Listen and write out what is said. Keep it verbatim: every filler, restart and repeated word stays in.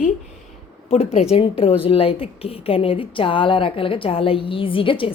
ఇప్పుడు ప్రజెంట్ రోజుల్లో అయితే కేక్ అనేది చాలా రకాలుగా చాలా ఈజీగా చేస్తారు.